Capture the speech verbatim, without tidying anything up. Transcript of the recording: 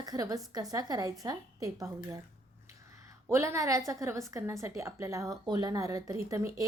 खरवस कसा करायचा ते पाहूयात. ओला नारळाचा खरवस करण्यासाठी आपल्याला ओला नारळ, तर इथं मी एक.